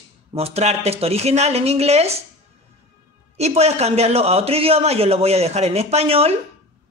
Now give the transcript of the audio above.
Mostrar texto original en inglés. Y puedes cambiarlo a otro idioma. Yo lo voy a dejar en español.